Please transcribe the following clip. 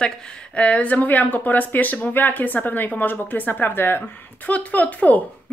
Tak, zamówiłam go po raz pierwszy, bo mówiła, Kiehl's na pewno mi pomoże, bo Kiehl's naprawdę tfu, tfu, tfu.